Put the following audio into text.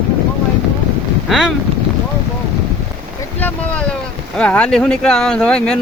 એમ. કેટલા મવા લેવા? હવે હાલી શું નીકળ્યા ભાઈ મેન.